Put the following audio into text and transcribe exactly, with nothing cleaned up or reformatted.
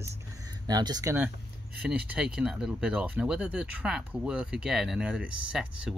Now I'm just gonna finish taking that little bit off. Now whether the trap will work again and whether it's set to